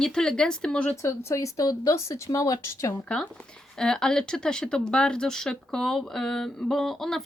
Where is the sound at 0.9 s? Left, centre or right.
Left.